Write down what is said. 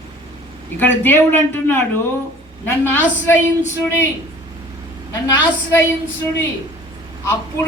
ఇక్కడ దేవుడు అంటున్నాడు, నన్ను ఆశ్రయించుడి, నన్ను ఆశ్రయించుడి, అప్పుడు.